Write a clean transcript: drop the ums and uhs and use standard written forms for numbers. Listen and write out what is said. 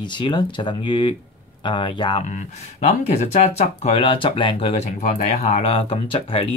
次啦，就等於25。嗱，咁其實執一執佢啦，執靚佢嘅情況底下啦，咁即係呢。